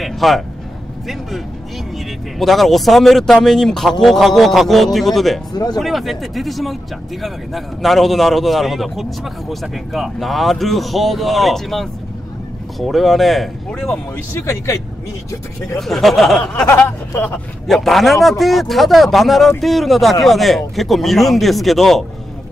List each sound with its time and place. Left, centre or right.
0.0 s speech: centre
2.3 s speech: centre
5.5 s speech: left
5.8 s speech: centre
14.3 s speech: left
15.8 s speech: centre
16.7 s speech: left
17.6 s speech: centre